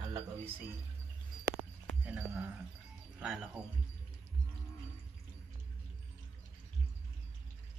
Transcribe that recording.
ឪឡឹកឲ្យវាស៊ីហើយនឹងផ្លែល្ហុង។